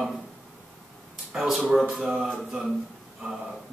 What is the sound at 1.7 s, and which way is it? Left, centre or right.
Speech, centre.